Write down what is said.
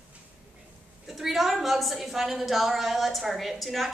The $3 mugs that you find in the dollar aisle at Target do not